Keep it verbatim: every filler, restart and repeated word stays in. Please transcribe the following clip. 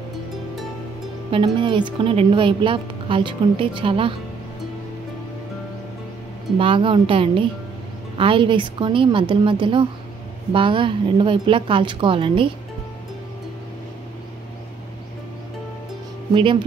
పెనం మీద వేసుకొని రెండు వైపులా కాల్చుకుంటే చాలా బాగా ఉంటాయండి. ఆయిల్ వేసుకొని మధ్యలో మధ్యలో బాగా రెండు వైపులా కాల్చుకోవాలండి. మీడియం.